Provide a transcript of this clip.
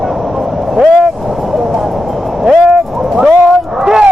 एक, एक, दोन, तीन.